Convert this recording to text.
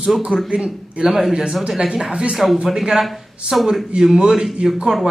Soo kordhin ilama inuu yahay sababto, laakiin xafiiska wuu fadhin karaa, sawir iyo moori iyo koodh.